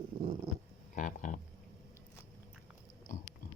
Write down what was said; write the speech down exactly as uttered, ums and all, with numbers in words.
ครับครับ